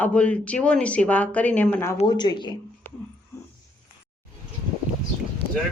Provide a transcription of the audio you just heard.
અબોલ જીવોની સેવા કરીને મનાવવો જોઈએ. જય.